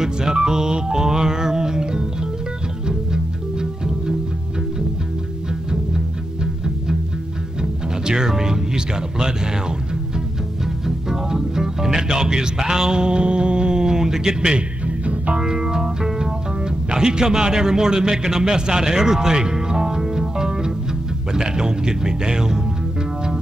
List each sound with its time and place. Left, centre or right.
0.0 s music: right
5.7 s music: right
8.0 s speech: right
15.0 s music: right
15.4 s music: right
16.9 s a man's voice: right